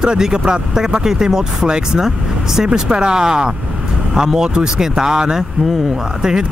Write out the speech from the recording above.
Outra dica até para quem tem moto flex, né? Sempre esperar a moto esquentar, né? Não, tem gente.